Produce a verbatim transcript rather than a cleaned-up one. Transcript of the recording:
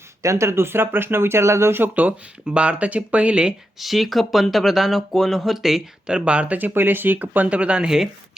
त्यानंतर दुसरा प्रश्न विचारला जाऊ शकतो, भारताचे पहिले शीख पंतप्रधान कोण होते? तर भारताचे पहिले शीख पंतप्रधान हे